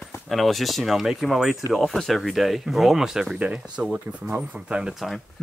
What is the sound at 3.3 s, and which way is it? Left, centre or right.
Speech, right.